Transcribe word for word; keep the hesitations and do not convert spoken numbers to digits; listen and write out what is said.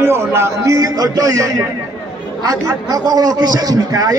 Ní ọ̀la ní ọjọ́ yẹn, àti kọ́kọ́rọ́ kí Sheikh Mikael.